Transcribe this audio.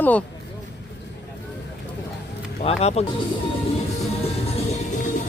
Mo. Makakapag.